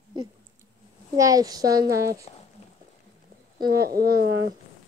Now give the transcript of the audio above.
That is so nice.